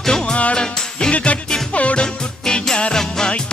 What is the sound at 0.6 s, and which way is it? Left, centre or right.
Music, centre.